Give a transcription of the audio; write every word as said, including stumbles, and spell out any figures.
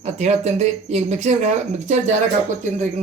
ಅಂತ ಹೇಳ್ತೇನೆ ರೀ. ಈಗ ಮಿಕ್ಸರ್ ಮಿಕ್ಸರ್ ಜಾರಾಗ ಹಾಕೋತೀನಿ ರೀ.